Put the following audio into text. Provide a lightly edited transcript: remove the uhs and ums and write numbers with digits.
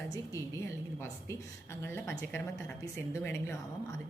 കിഴി അല്ലെങ്കിൽ വസ്തി, അങ്ങനെയുള്ള പഞ്ചകർമ്മ തെറപ്പീസ് എന്ത് വേണമെങ്കിലും ആവാം. അത്.